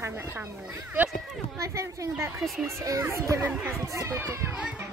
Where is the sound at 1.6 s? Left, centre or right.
Right.